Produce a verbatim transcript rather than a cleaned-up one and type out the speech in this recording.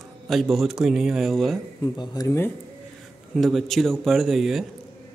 आज बहुत कोई नहीं आया हुआ है। बाहर में दो बच्ची लोग पढ़ रही है।